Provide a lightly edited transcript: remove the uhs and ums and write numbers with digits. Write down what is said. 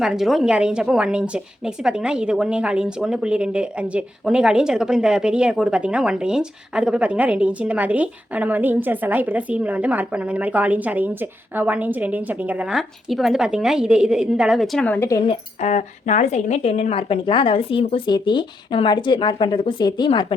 வரைஞ்சிரும். இங்கே அரை இன்ச், அப்போ 1 இன்ச். நெக்ஸ்ட் பார்த்தீங்கன்னா இது 1.25 இன்ச், 1.25, 1.25 இன்ச். அதுக்கப்புறம் இந்த பெரிய கோடு பார்த்தீங்கன்னா 1.5 இன்ச். அதுக்கப்புறம் பார்த்தீங்கன்னா 2 இன்ச். இந்த மாதிரி நம்ம வந்து இன்ச்சஸ் எல்லாம் இப்படி தான் சீமில் வந்து மார்க் பண்ணணும். இந்த மாதிரி கால் இன்ச், அரை inch, 1 inch, 2 inch அப்படிங்கிறதெல்லாம். இப்போ வந்து பார்த்தீங்கன்னா இது இந்த அளவு வச்சு நம்ம வந்து 10, நாலு சைடுமே 10ன்னு மார்க் பண்ணிக்கலாம். அதாவது சீமுக்கும் சேர்த்தி நம்ம மடிச்சு மார்க் பண்ணுறதுக்கும் சேர்த்தி மார்க்.